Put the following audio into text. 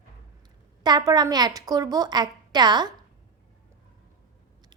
তারপর আমি অ্যাড করব একটা।